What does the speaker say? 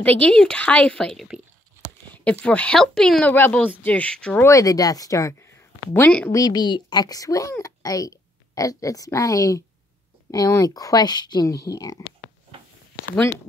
They give you TIE fighter piece. If we're helping the rebels destroy the Death Star, wouldn't we be X-Wing? That's my only question here. So wouldn't